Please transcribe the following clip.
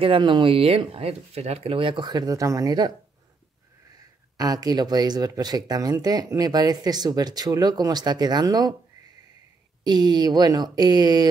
Quedando muy bien. A ver, esperad que lo voy a coger de otra manera. Aquí lo podéis ver perfectamente. Me parece súper chulo cómo está quedando. Y bueno,